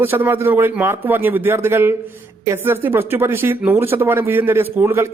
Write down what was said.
ശതമാനത്തിന് മുകളിൽ മാർക്ക് വാങ്ങിയ വിദ്യാർത്ഥികൾ, SSLC, +2 പരീക്ഷയിൽ 100% വിജയം നേടിയ സ്കൂളുകൾ.